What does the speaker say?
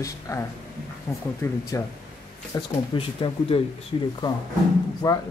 À rencontrer le diable. Est-ce qu'on peut jeter un coup d'œil sur l'écran pour voir?